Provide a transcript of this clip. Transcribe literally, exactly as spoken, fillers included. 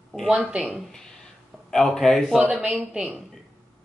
One thing. Okay, so Well, the main thing.